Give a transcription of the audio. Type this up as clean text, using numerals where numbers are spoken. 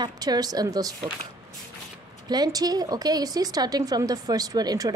Chapters in this book. Plenty, okay, you see, starting from the first one, introduction.